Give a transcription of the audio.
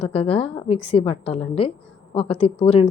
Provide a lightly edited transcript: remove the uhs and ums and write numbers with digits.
బరకగా మిక్సీ పట్టాలండి. ఒక తిప్పు రెండు.